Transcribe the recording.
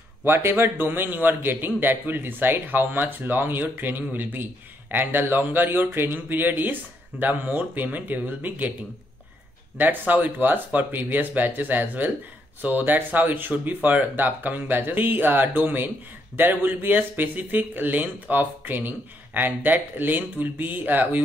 Whatever domain you are getting, that will decide how much long your training will be, and the longer your training period is, the more payment you will be getting. That's how it was for previous batches as well. So that's how it should be for the upcoming batches. The domain, there will be a specific length of training, and that length will be we